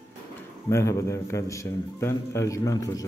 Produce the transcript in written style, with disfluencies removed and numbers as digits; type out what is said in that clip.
Merhaba değerli kardeşlerim. Ben Ercüment Hoca.